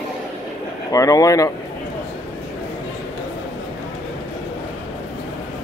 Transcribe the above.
Final lineup.